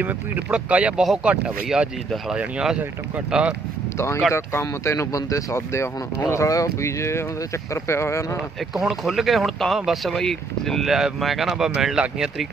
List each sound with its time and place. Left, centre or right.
0.0 s speech: centre
4.3 s speech: left
8.7 s speech: centre